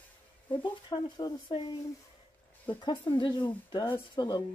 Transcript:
They both kind of feel the same. The Custom Digital does feel a